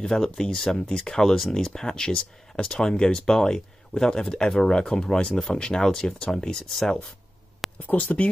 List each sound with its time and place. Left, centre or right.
0.0 s speech: centre
7.6 s a sound: centre
8.0 s speech: left